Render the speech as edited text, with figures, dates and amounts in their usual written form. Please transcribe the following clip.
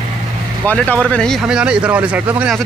वाले टावर पे नहीं, हमें जाना है इधर वाले साइड पे, मगर यहाँ से।